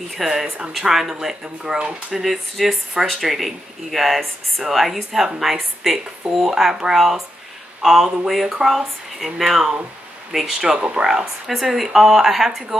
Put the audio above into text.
Because I'm trying to let them grow and it's just frustrating, you guys. So I used to have nice thick full eyebrows all the way across, and now they struggle brows. That's really all. I have to go.